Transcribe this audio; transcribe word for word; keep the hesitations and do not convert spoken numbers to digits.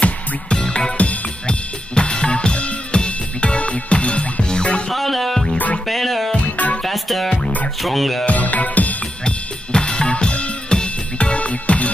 Harder, better, faster, stronger.